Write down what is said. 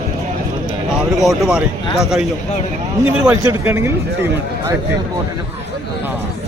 അവർ coat മാറി. ഇതാ കഴിഞ്ഞു. ഇനി ഇവർ വലിച്ചെടുക്കുകയാണെങ്കിൽ ടീം സെറ്റ്. ആ.